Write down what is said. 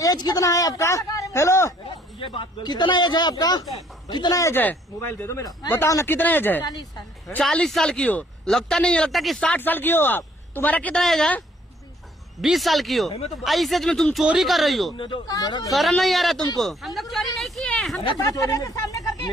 As कितना है आपका? हेलो, कितना एज है आपका? कितना एज है? मोबाइल दे दो मेरा। बताओ ना कितना एज है? 40 साल। 40 साल की हो? लगता नहीं है, लगता कि 60 साल की हो आप। तुम्हारा कितना एज है? 20 साल की हो। इस एज में तुम चोरी कर रही हो, शर्म नहीं आ रहा तुमको? हम लोग चोरी नहीं किए, हम तो बात कर रहे थे सामने करके।